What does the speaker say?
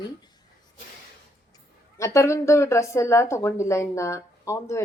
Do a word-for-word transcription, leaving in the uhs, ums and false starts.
ಅಥರ್ವಂದು dress ಎಲ್ಲ ತಗೊಂಡಿಲ್ಲ ಇನ್ನ ಅವನದು.